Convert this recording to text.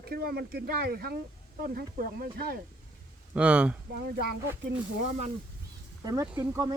คิดว่ามันกินได้ทั้งต้นทั้งเปลือกไม่ใช่ เออ บางอย่างก็กินหัวมัน แต่เม็ดกินก็ไม่